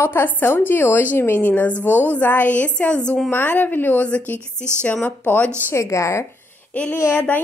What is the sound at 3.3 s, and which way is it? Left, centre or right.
Speech, left.